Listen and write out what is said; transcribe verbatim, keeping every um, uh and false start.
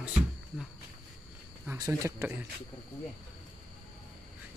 Langsung, langsung cethuk ya.